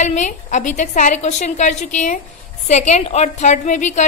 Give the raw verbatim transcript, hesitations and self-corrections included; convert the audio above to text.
में अभी तक सारे क्वेश्चन कर चुके हैं, सेकंड और थर्ड में भी कर।